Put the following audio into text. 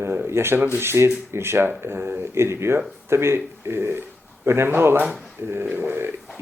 Yaşanır bir şehir inşa ediliyor. Tabii önemli olan